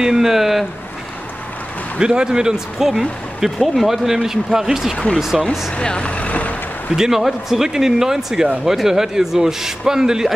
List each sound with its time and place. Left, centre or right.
0.0 s a man's voice: centre
2.0 s a man's voice: centre
4.9 s speech: left
7.0 s a man's voice: centre